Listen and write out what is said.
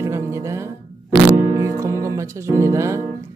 들어갑니다. 여기 검은 것만 쳐줍니다.